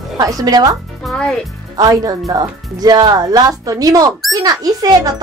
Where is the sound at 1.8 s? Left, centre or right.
Right.